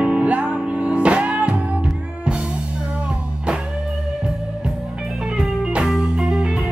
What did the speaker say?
I'm just out of control.